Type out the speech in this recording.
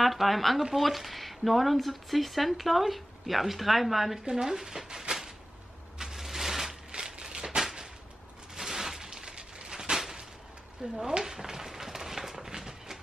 War im Angebot 79 Cent, glaube ich. Ja, habe ich dreimal mitgenommen. Genau.